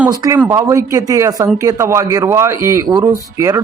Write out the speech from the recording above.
Muslim ಭಾವೈಕ್ಯತೆಯ ಸಂಕೇತವಾಗಿರುವ ಈ ಉರುಸ್ 2.